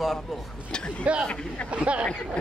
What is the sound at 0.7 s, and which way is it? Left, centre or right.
Speech, left.